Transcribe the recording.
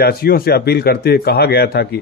प्रत्याशियों से अपील करते हुए कहा गया था कि।